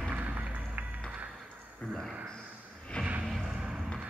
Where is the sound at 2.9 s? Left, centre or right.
Left.